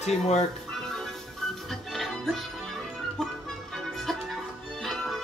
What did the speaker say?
Teamwork.